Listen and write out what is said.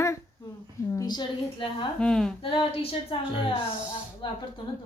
T shirt घेतला हा. त्याला टी शर्ट चांगला वापरतो ना तो.